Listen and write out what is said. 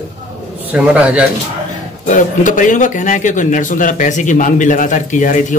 सेमरा हजारी। उनका परिजनों का कहना है कि नर्सों द्वारा पैसे की मांग भी लगातार की जा रही थी।